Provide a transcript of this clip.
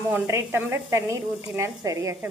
1.5 tumbler தண்ணீர் ஊற்றினால் சரியாக.